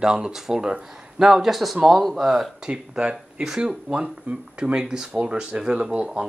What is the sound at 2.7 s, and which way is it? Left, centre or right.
Speech, right.